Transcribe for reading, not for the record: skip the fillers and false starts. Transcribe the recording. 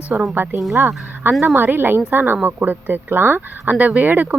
வரும் பார்த்தீங்களா, அந்த மாதிரி லைன்ஸாக நம்ம கொடுத்துக்கலாம். அந்த வேர்டுக்கும்.